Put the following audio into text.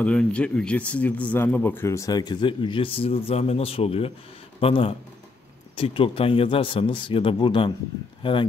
Önce ücretsiz yıldızname bakıyoruz herkese. Ücretsiz yıldızname nasıl oluyor? Bana TikTok'tan yazarsanız ya da buradan herhangi